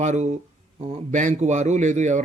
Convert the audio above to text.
వారు బ్యాంకు వారు లేదు.